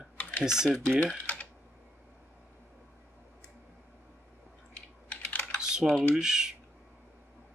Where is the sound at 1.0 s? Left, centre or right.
Left.